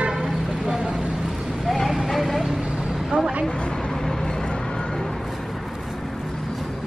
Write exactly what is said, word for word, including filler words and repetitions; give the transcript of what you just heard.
Không anh.